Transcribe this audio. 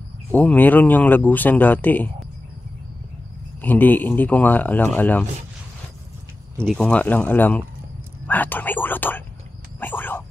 Oh, meron niyang lagusan dati eh. Hindi ko nga lang alam. Hindi ko nga lang alam. Ah, tol, may ulo, tol. May ulo.